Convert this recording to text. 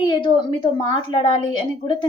ఏదో మీతో మాట్లాడాలి అని కూడా.